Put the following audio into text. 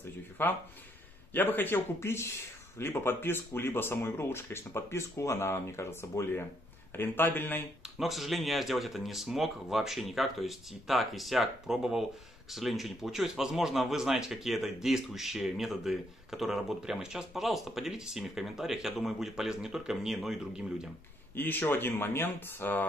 FIFA. Я бы хотел купить либо подписку, либо саму игру. Лучше, конечно, подписку, она, мне кажется, более рентабельной. Но, к сожалению, я сделать это не смог вообще никак. То есть и так, и сяк пробовал. К сожалению, ничего не получилось. Возможно, вы знаете какие-то действующие методы, которые работают прямо сейчас. Пожалуйста, поделитесь ими в комментариях. Я думаю, будет полезно не только мне, но и другим людям. И еще один момент.